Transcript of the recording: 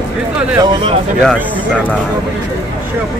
يا سلام.